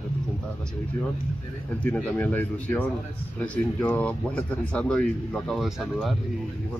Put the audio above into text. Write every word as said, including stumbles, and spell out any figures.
Representar a la selección. Él tiene también la ilusión. Recién yo voy aterrizando y lo acabo de saludar y, y bueno.